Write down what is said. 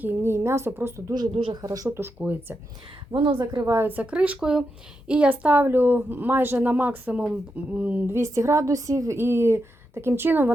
І в ній м'ясо просто дуже-дуже хорошо тушкується. Воно закривається кришкою, і я ставлю майже на максимум 200 градусів, і таким чином.